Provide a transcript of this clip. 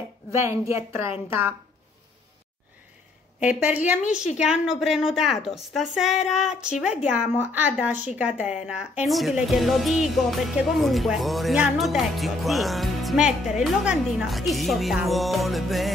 20:30. E per gli amici che hanno prenotato stasera ci vediamo ad Aci Catena. È inutile che lo dico perché comunque mi hanno detto di mettere in locandina il sold out.